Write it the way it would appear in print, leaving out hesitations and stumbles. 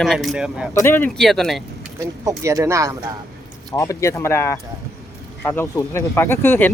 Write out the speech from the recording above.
ใช่ไหม เดิมๆครับ ตัวนี้มันเป็นเกียร์ตัวไหน เป็นพวกเกียร์เดินหน้าธรรมดา อ๋อ เป็นเกียร์ธรรมดา ใช่ 320ในไฟฟ้าก็คือเห็น